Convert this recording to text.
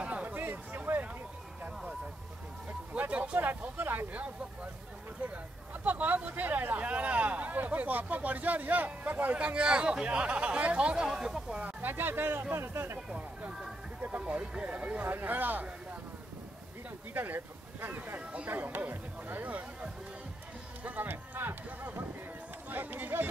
来，头过来，头过来。啊，八卦无退来啦。八卦，八卦伫遮里啊，八卦会当呀。来头，八卦啦。来，这，等等等等。你这八卦你这来啦。你等下，等下，我该用好的。来。啊。